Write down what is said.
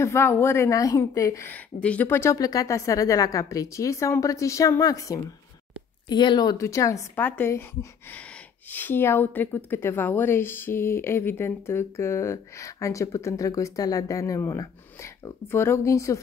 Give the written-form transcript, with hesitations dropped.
Câteva ore înainte, deci după ce au plecat aseară de la Capricii, s-au îmbrățișat maxim. El o ducea în spate și au trecut câteva ore și evident că a început îndrăgosteala de anemona. Vă rog din suflet.